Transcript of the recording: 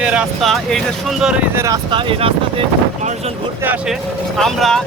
রাস্তা, এই যে সুন্দর এই যে রাস্তা, এই রাস্তাতে মানুষজন ঘুরতে আসে। আমরা